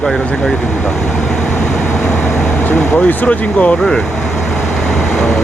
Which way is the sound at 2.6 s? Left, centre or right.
Left.